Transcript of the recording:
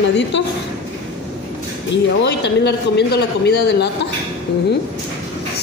Y hoy también le recomiendo la comida de lata.